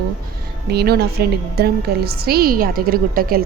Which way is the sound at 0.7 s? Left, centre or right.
Right.